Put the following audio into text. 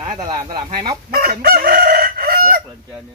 Ta làm hai móc, móc trên móc dưới. Gác lên trên.